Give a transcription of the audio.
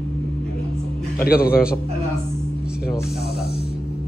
ありがとうございました。ありがとうございます。失礼します。また。